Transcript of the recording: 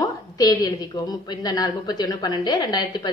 தேதி எழுதிக்குவோம். இந்த நாள் 31/12/2018.